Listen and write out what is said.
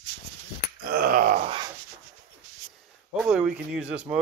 Hopefully we can use this motor.